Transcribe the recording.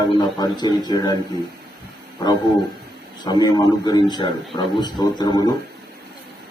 పరిచయం చేయడానికి ప్రభు సమయం అనుగ్రహించాడు. ప్రభు స్తోత్రములు.